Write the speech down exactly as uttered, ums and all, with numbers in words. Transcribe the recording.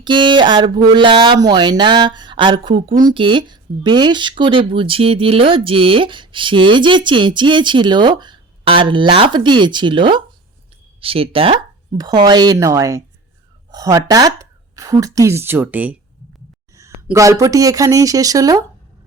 কে আর ভোলা, ময়না আর খুকুনকে বেশ করে বুঝিয়ে দিল যে সে যে চেঁচিয়েছিল আর লাফ দিয়েছিল সেটা ভয়ে নয়, হঠাৎ ফুর্তির চোটে। গল্পটি এখানেই শেষ হলো।